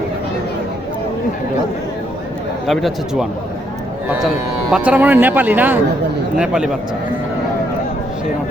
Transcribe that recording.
গাভীটা হচ্ছে জোয়ান। বাচ্চারা মনে হয় নেপালি না? নেপালি বাচ্চা। সেই।